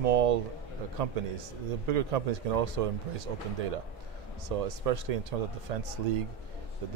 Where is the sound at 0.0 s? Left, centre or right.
Right.